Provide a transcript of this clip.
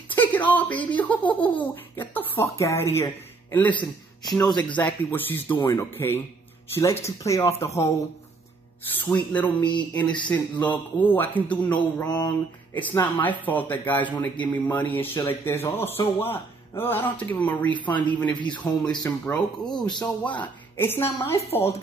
Take it all, baby. Get the fuck out of here. And listen, she knows exactly what she's doing, okay? She likes to play off the whole sweet little me, innocent look. Oh, I can do no wrong. It's not my fault that guys want to give me money and shit like this. Oh, so what? Oh, I don't have to give him a refund even if he's homeless and broke. Oh, so what? It's not my fault.